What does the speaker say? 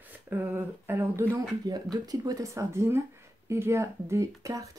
Alors dedans, il y a deux petites boîtes à sardines, il y a des cartes.